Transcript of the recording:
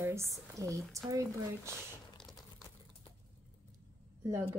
There's a Tory Burch logo.